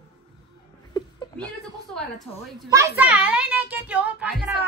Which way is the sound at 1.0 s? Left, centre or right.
Centre.